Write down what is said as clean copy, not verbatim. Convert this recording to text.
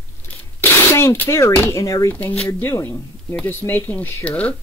Same theory in everything you're doing. You're just making sure.